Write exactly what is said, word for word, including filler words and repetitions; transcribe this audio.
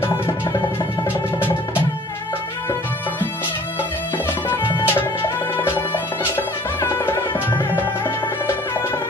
(no speech)